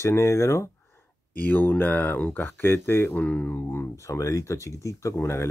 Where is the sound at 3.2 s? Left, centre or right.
Left.